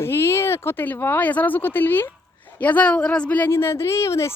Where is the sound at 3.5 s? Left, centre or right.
Left.